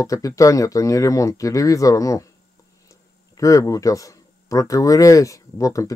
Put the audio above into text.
Питания, это не ремонт телевизора, но что я буду сейчас проковыряюсь блоком.